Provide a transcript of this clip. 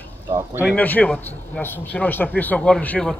Tako To im je život. Ja sam sinoć napisao Gori život.